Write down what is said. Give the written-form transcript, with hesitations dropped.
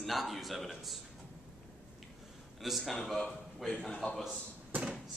Not use evidence. And this is kind of a way to kind of help us.